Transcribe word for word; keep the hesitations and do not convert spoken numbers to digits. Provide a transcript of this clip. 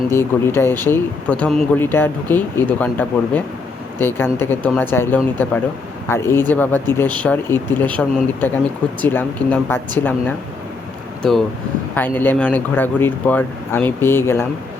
দিয়ে গলিটা এসেই প্রথম গলিটা ঢুকেই এই দোকানটা পড়বে। তো এখান থেকে তোমরা চাইলেও নিতে পারো। আর এই যে বাবা তিলেশ্বর, এই তিলেশ্বর মন্দিরটাকে আমি খুঁজছিলাম কিন্তু আমি পাচ্ছিলাম না। তো ফাইনালি আমি অনেক ঘোরাঘুরির পর আমি পেয়ে গেলাম।